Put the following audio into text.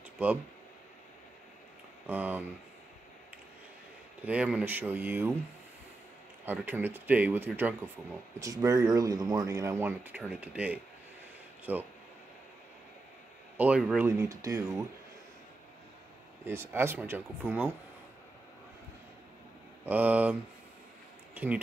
It's Bub. Today I'm going to show you how to turn it to day with your Junko Fumo. It's just very early in the morning and I wanted to turn it to day. So all I really need to do is ask my Junko Fumo, can you